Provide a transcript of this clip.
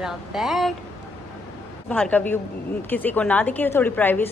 Bed, बाहर का view किसी को ना दिखे, थोड़ी प्राइवेसी।